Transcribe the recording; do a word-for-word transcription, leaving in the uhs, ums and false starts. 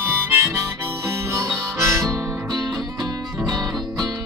(no speech)